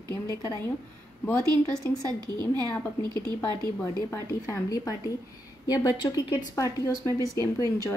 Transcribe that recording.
Game लेकर आई हूँ। बहुत ही इंटरेस्टिंग सा गेम है। आप अपनी kitty party, birthday party, family party या बच्चों की किड्स पार्टी हो, उसमें भी इस गेम को एंजॉय।